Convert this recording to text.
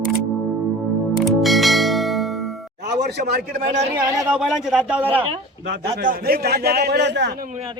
10 वर्ष मार्केट महिना नाही. आणि गाव बैलांचे दात दाव जरा. दात नाही, दात द्या बैलांना.